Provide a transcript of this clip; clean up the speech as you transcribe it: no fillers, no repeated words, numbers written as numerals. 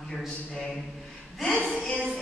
Here today. This is